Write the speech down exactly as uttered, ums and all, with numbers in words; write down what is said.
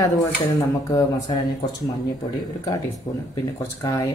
അതുപോലെ തന്നെ നമുക്ക് മസാല കുറച്ച് മഞ്ഞൾപ്പൊടി ഒരു കാ ടീസ്പൂൺ, പിന്നെ കുറച്ച് കായ.